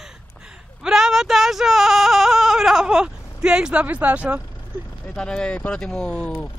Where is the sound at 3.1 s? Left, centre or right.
Left.